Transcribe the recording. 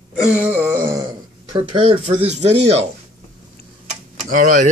Prepared for this video. All right.